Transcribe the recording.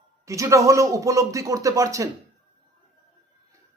কিছুটা হলেও উপলব্ধি করতে পারছেন?